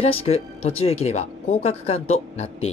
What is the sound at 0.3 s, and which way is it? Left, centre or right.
Speech, left.